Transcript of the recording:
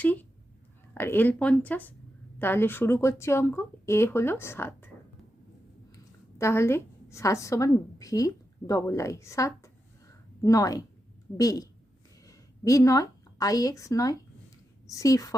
আর এল 50। তাহলে শুরু করছি অঙ্ক। এ হলো 7, তাহলে 7 সমান VII 7। 9 B, B 9, IX 9, C।